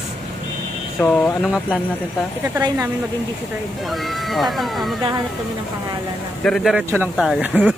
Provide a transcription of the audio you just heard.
So, ano nga plan natin ta? Itatry namin maging visitor employee. Maghahanap kami ng pangalan na. Dire-diretso lang tayo.